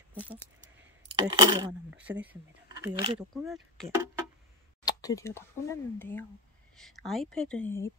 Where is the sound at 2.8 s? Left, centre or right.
Centre.